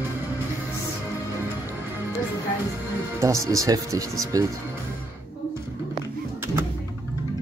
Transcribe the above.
Das ist ein geiles Bild. Das ist heftig, das Bild.